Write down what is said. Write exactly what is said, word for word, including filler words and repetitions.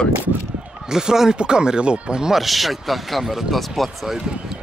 Gle, frajer mi po kameri lupa, marš. Kaj ta kamera, ta spaca ide.